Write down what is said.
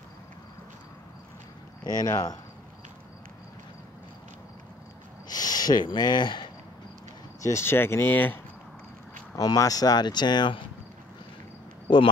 And shit, man. Just checking in on my side of town with my